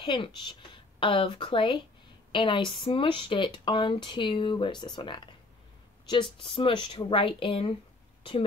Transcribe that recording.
Pinch of clay, and I smushed it onto, where's this one at? Just smushed right in to